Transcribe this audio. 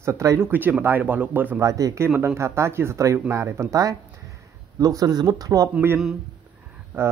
ស្ត្រីនោះគឺជាម្ដាយរបស់លោកបឺតសម្រេចទេគេមិនដឹងថាតើជាស្ត្រីរូបណាទេប៉ុន្តែលោកស៊ិនស៊ីមុតធ្លាប់មាន។